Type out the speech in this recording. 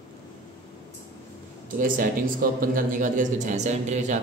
तो guys settings को open करने के बाद गाइस कुछ ऐसा इंटरफेस।